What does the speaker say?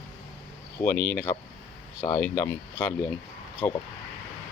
ขั้วนี้นะครับ สายดำคาดเหลืองเข้ากับ